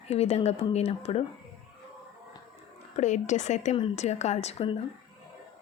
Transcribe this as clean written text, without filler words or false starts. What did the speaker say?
ఈ విధంగా పొంగినప్పుడు. ఇప్పుడు ఎడ్జెస్ అయితే మంచిగా కాల్చుకుందాం.